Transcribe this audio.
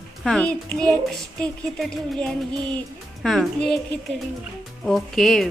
ही इथली एक स्टिक इथं ठेवली आणि ही इथली एक इथं ठेवली. ओके.